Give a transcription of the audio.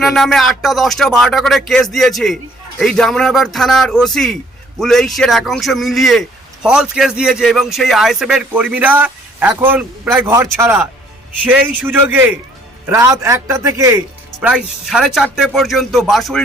নামে 8টা 10টা 12টা করে কেস দিয়েছে। এই ডায়মন্ড হারবার থানার ওসি পুলিশের এক অংশ মিলিয়ে ফলস কেস দিয়েছে এবং সেই আইএসএফের কর্মীরা এখন প্রায় ঘর ছাড়া। সেই সুযোগে রাত 1টা থেকে প্রায় 4:30 পর্যন্ত বাসুল।